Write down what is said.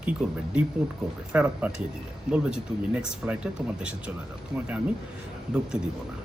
কি করবে? ডিপোর্ট করবে, ফেরত পাঠিয়ে দিবে, বলবে যে তুমি নেক্সট ফ্লাইটে তোমার দেশে চলে যাও, তোমাকে আমি ঢুকতে দিব না।